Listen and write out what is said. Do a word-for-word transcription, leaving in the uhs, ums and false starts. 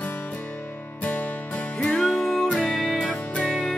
You lift me.